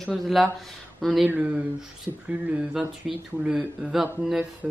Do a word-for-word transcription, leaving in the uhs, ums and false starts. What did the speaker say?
Chose là, on est le, je sais plus, le vingt-huit ou le vingt-neuf.